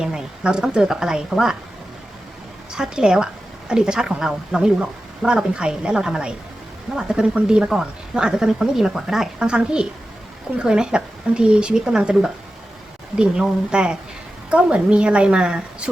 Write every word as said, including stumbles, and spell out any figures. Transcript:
ยังไง เราจะต้องเจอกับอะไร เพราะว่า ชาติที่แล้วอะอดีตชาติของเราเราไม่รู้หรอกว่าเราเป็นใครและเราทำอะไร เราอาจจะเคยเป็นคนดีมาก่อน เราอาจจะเคยเป็นคนไม่ดีมาก่อนก็ได้ บางครั้งที่คุณเคยไหมแบบบางทีชีวิตกำลังจะดูแบบ ดิ่งลง แต่ก็เหมือนมีอะไรมาฉุด